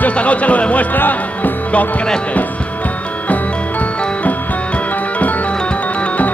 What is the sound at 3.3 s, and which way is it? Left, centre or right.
Music, left.